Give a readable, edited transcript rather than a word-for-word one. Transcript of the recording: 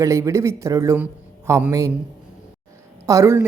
எங்களை விடுவித்தருளும். ஆமேன். அருள்.